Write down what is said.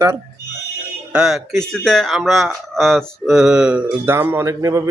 হ্যাঁ, কিস্তিতে আমরা দাম অনেক নেব।